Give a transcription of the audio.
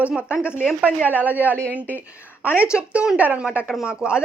రోజు మొత్తానికి అసలు ఏం పని చేయాలి, ఎలా చేయాలి, ఏంటి అనేది చెప్తూ ఉంటారనమాట అక్కడ మాకు. అది.